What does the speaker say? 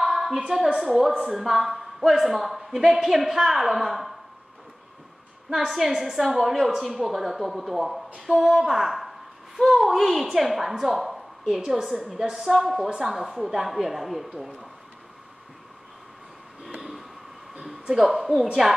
你真的是我子吗？为什么？你被骗怕了吗？那现实生活六亲不和的多不多？多吧。赋役渐繁重，也就是你的生活上的负担越来越多了。这个物价。